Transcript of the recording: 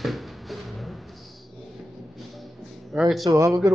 All right, so have a good